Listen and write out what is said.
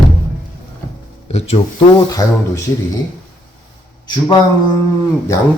이쪽도 다용도실이, 주방은